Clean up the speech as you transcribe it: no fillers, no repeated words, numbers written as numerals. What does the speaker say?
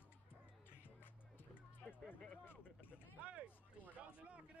Hey, don't slack it.